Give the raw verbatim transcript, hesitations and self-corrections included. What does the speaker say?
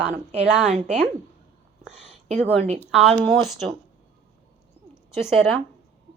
ఎలా అంటే ఇదిగోండి, ఆల్మోస్ట్ చూసారా?